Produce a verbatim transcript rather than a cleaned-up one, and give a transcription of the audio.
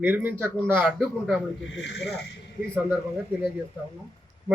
నిర్మించకుండా అడ్డుకుంటామని చెప్పేసి కూడా ఈ సందర్భంగా తెలియజేస్తా ఉన్నాం.